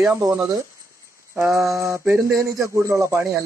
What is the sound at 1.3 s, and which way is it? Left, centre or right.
Speech, right.